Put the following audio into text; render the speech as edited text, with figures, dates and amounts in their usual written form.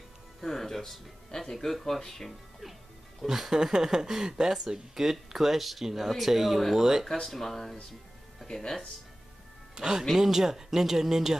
Destiny. That's a good question. That's a good question, I'll tell you what. Customize. Okay, that's me. Ninja! Ninja, ninja!